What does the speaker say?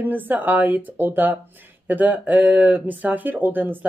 Ait oda ya da misafir odanızla.